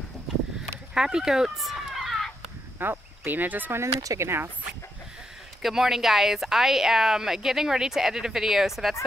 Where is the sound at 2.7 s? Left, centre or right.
Right.